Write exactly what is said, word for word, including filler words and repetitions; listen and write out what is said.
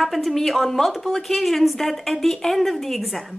Happened to me on multiple occasions that at the end of the exam,